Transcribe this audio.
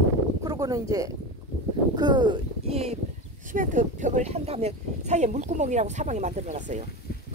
그러고는 이제 이 시멘트 벽을 한 다음에 사이에 물구멍이라고 사방에 만들어 놨어요.